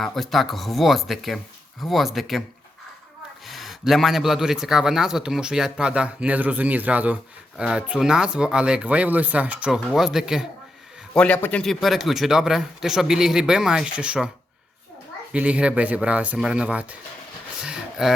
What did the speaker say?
Ось так, гвоздики. Гвоздики. Для мене була дуже цікава назва, тому що я, правда, не зрозумів зразу цю назву, але як виявилося, що гвоздики. Оля, я потім тобі переключу, добре? Ти що, білі гриби маєш чи що? Білі гриби зібралися маринувати.